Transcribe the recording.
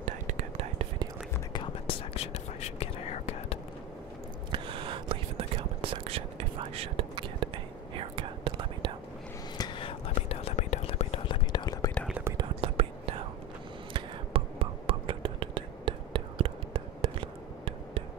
Night, good night video. Leave in the comment section if I should get a haircut. Leave in the comment section if I should get a haircut. Let me know. Let me know, let me know, let me know, let me know, let me know, let me know, let me know.